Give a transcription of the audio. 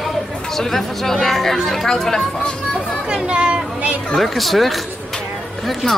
Zullen we even zo daar ergens? Ik houd het wel even vast. Of we kunnen... Nee. Lekker zeg. Kijk nou.